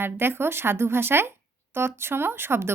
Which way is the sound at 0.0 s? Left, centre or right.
Right.